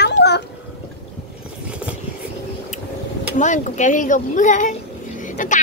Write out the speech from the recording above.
Nóng quá. Mới ăn cục kẹo đi gùm đấy. Nó cay.